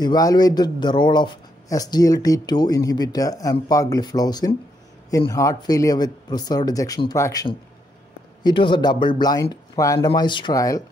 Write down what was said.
Evaluated the role of SGLT2 inhibitor empagliflozin in heart failure with preserved ejection fraction. It was a double-blind, randomized trial.